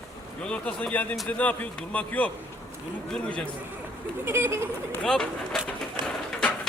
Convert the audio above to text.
Yol ortasına geldiğimizde ne yapıyoruz? Durmak yok. Durmayacaksın. Ne yap?